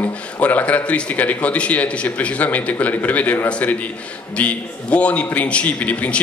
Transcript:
Ora, la caratteristica dei codici etici è precisamente quella di prevedere una serie di buoni principi, di principi.